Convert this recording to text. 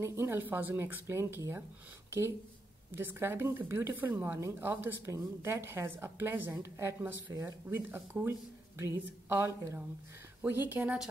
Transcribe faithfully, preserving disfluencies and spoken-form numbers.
इन अल्फाजों में एक्सप्लेन किया कि describing the beautiful morning of the spring that has a pleasant atmosphere with a cool breeze all around. वो ये कहना।